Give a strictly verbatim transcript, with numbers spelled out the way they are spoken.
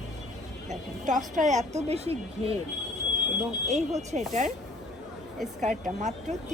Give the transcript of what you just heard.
দেখেন টপসটার এত বেশি ঘের এবং এই হচ্ছে এটার স্কার্টটা মাত্র।